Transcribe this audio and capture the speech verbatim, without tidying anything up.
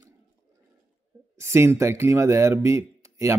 senta il clima derby e